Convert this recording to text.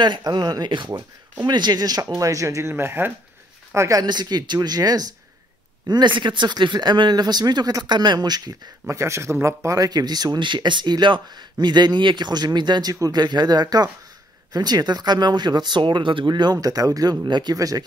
الاخوان. ومن تجي ان شاء الله يجي عندي المحل، راه كاع الناس اللي كيديو الجهاز، الناس اللي كتصيفط لي في الأمانة ولا سميتو كتلقى معاه مشكل، ما كيعرفش يخدم l'appareil، كيبدا يسولني شي أسئلة ميدانية، كيخرج الميدان تيقول لك هذا هكا، فهمتي؟ تلقى معاه مشكل، بدا تصور، بدا تقول لهم، بدا تعاود لهم، لا كيفاش.